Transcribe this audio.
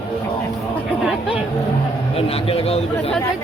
નાકે લગાવો.